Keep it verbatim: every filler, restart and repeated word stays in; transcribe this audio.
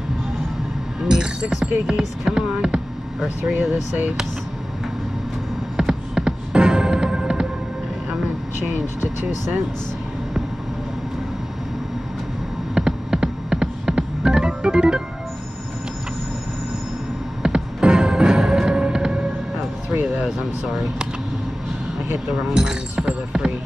You need six piggies, come on. Or three of the safes. All right, I'm gonna change to two cents. Oh, three of those, I'm sorry. I hit the wrong ones for the free.